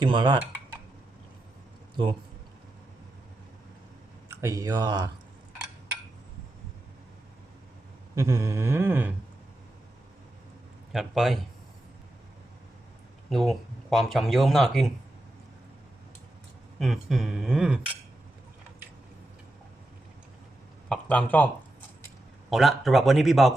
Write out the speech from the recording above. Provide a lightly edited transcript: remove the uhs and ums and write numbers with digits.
จิ้มมาราด ดู ไอ้ยา อือหือ จัดไป ดูความฉ่ำเยิ้มน่ากิน อือหือ ผักตามชอบ เอาละสำหรับวันนี้พี่บ่าว